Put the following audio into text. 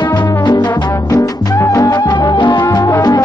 (no speech)